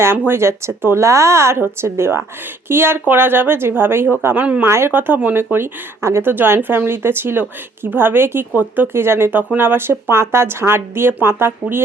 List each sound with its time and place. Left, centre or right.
0.0 s speech: right